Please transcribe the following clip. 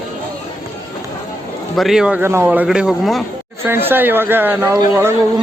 ಬರ್ರಿ, ಇವಾಗ ನಾವು ಒಳಗಡೆ ಹೋಗುಮು ಫ್ರೆಂಡ್ಸ. ಇವಾಗ ನಾವು ಒಳಗೆ ಹೋಗುಮು.